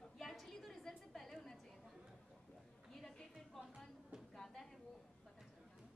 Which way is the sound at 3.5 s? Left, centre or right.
Centre.